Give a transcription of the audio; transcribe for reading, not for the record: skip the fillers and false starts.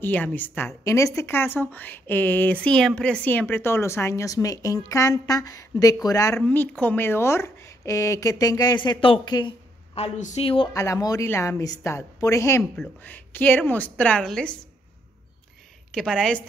Y amistad. En este caso, siempre, siempre, todos los años me encanta decorar mi comedor que tenga ese toque alusivo al amor y la amistad. Por ejemplo, quiero mostrarles que para este